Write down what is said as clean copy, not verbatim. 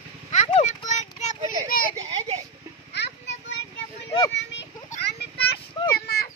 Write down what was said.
আপনি বলবেন, আপনি বলবেন, আমি 5টা মাছ।